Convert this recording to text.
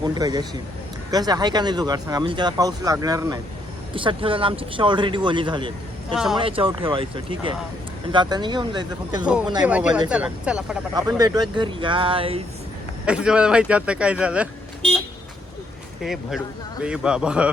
ठेवायची अशी. कसं आहे का नाही जुगाड सांगा? म्हणजे त्याला पाऊस लागणार नाही. खिशात ठेवलं ना, आमची खिशा ऑलरेडी ओली झाली आहेत, त्याच्यामुळे याच्यावर ठेवायचं, ठीक आहे. आणि जाताना घेऊन जायचं फक्त. झोपून नाही मोबाईल. ठेवा, ठेवा, चला चला पटापट. आपण भेटूयात घरी गाईज. तुम्हाला माहिती आता काय झालं. हे भडू बे बाबा.